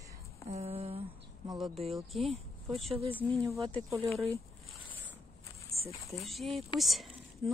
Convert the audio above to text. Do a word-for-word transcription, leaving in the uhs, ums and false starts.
Е, молодилки почали змінювати кольори. Це теж я якусь.